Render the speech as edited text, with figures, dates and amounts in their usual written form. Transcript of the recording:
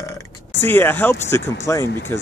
See, it helps to complain because